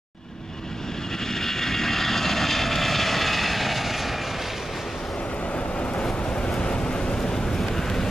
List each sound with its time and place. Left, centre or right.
1.3 s vehicle: centre
6.2 s vehicle: left
7.6 s boat: centre